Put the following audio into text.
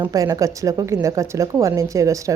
పైన ఖర్చులకు కింద ఖర్చులకు 1 ఇంచ్ ఎగస్ట్రా.